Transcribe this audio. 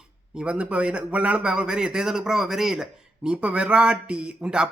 நீ வந்து இப்போ என்ன இவ்வளோ நாளும் இப்போ வேற தேர்தலுக்கு அப்புறம் வரையே இல்லை. நீ இப்போ வெராட்டி உன்.